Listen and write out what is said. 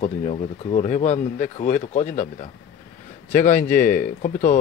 거든요. 그래서 그거를 해봤는데 그거 해도 꺼진답니다. 제가 이제 컴퓨터.